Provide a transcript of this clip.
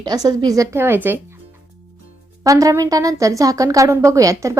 असंच भिजत ठेवायचे. 15 मिनिटानंतर झाकण काढून बघूयात तर.